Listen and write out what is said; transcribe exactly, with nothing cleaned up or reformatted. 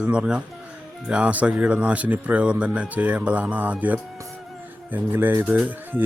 ഇതെന്ന് പറഞ്ഞാൽ രാസകീടനാശിനി പ്രയോഗം തന്നെ ചെയ്യേണ്ടതാണ് ആദ്യം. എങ്കിലേ ഇത് ഈ.